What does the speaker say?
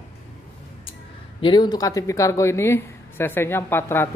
Jadi untuk ATV Cargo ini cc-nya 400.